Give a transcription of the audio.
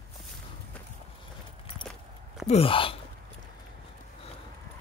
Ugh.